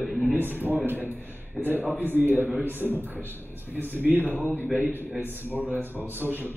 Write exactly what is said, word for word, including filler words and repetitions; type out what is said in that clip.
Miss point, and it's obviously a very simple question. It's because to me the whole debate is more or less about social.